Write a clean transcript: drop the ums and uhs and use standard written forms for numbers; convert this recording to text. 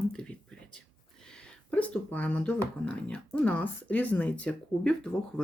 Відповідь. Приступаємо до виконання. У нас різниця кубів двох.